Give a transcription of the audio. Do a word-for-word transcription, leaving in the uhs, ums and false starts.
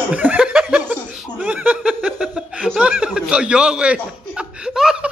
No seas culero. No seas culero. Soy yo, güey.